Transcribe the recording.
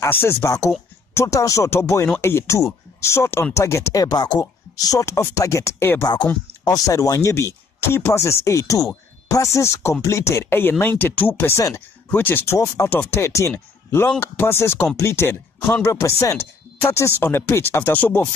Assist baako. Total shot ɔbɔɔ no ɛyɛ 2, shot on target ɛyɛ baako, shot off target ɛyɛ baako, offside wanyɛ bi. Key passes ɛyɛ 2, passes completed ɛyɛ 92%, which is 12 out of 13. Long passes completed 100%. Touches on the pitch after so bɔ.